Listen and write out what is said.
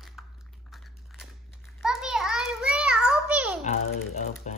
Bobby, I will open. Ừ, open.